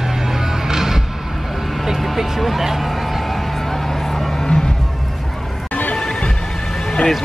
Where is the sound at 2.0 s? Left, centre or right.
Centre.